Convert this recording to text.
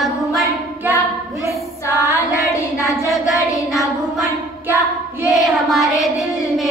घुमंड क्या, गुस्सा लड़ी ना झगड़ी ना घुमंड क्या, ये हमारे दिल में।